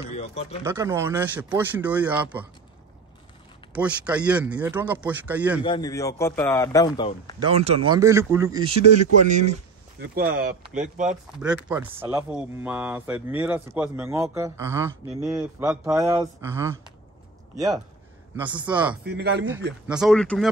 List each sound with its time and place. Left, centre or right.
0.0 s speech: left
0.7 s speech: centre
3.7 s speech: centre
5.6 s a man's voice: centre
7.3 s speech: right
8.9 s speech: right
9.9 s speech: right
11.3 s speech: centre
18.3 s speech: centre
19.0 s speech: right
19.9 s speech: centre